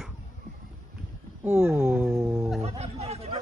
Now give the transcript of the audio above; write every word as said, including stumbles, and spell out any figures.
Oh.